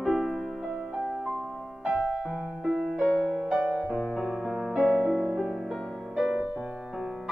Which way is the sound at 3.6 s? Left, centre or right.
Centre.